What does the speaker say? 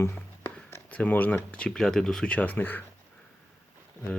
Це можна чіпляти до сучасних.